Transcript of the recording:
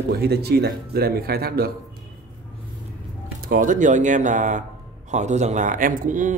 Của Hitachi này, dây này mình khai thác được. Có rất nhiều anh em là hỏi tôi rằng là em cũng